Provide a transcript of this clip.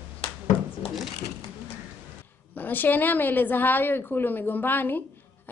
Mama Shein ameeleza hayo Ikulu Migombani.